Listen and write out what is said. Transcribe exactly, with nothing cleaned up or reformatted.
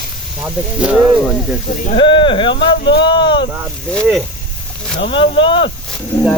আমার লস। বাদ দে। আমার লস।